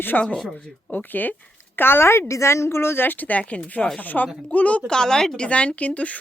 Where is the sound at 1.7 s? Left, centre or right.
Left.